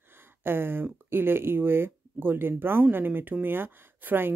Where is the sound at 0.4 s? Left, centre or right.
Right.